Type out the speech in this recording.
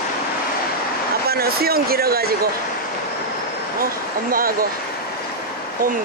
아빠는 수영 길어가지고 엄마하고 봄.